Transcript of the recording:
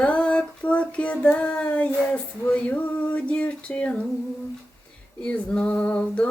Так покидає свою дівчину і знов до.